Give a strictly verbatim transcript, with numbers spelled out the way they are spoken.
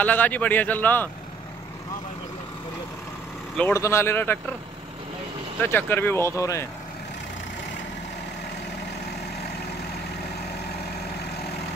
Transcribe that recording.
लगा जी, बढ़िया चल रहा। हाँ भाई बढ़िया बढ़िया चल रहा। लोड तो ना ले रहा ट्रैक्टर, तो चक्कर भी बहुत हो रहे हैं।